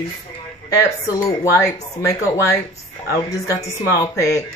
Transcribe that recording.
Absolute wipes, makeup wipes. I just got the small pack.